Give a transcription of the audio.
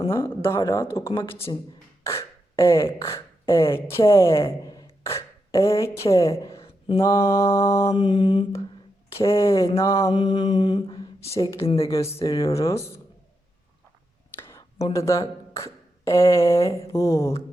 Daha rahat okumak için K, E, K, E, K, K, E, K, Nan, Kenan şeklinde gösteriyoruz. Burada da K, E, L,